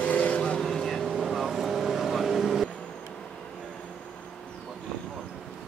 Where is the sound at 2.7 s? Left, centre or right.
Centre.